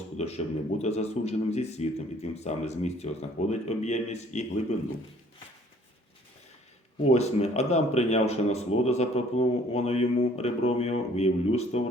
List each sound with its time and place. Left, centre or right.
0.2 s a man's voice: left
7.0 s a man's voice: left